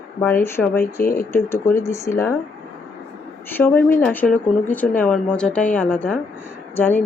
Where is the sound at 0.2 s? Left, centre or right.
Centre.